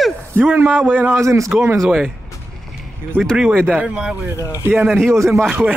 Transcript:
You were in my way and I was in Gorman's way. We three-wayed that. You're in my way though. Yeah, and then he was in my way.